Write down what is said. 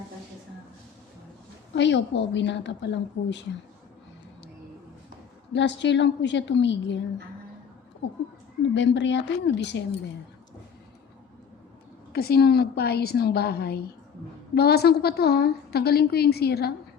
Ay, opo, binata pa lang po siya. Last year lang po siya tumigil. O, November yata yun o December. Kasi nung nagpaayos ng bahay, bawasan ko pa to ha. Tanggalin ko yung sira.